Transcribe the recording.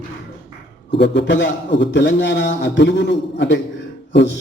ఒక గొప్పగా ఒక తెలంగాణ ఆ తెలుగును అంటే.